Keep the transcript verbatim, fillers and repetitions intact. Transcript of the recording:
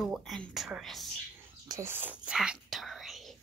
Enters this factory.